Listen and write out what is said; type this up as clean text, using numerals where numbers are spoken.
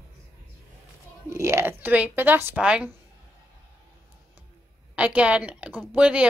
Yeah, 3, but that's fine. Again, really